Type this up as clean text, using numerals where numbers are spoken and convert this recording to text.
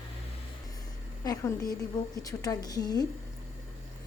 এখন দিয়ে দিব কিছুটা ঘি।